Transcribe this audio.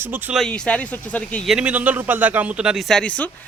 బుక్స్లో ఈ శారీస్ వచ్చేసరికి 800 రూపాయల దాకా అమ్ముతున్నారు ఈ శారీస్.